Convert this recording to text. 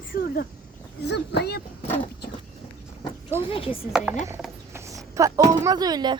Şurada zıplayıp yapacağım. Çok zekisin Zeynep. Olmaz öyle.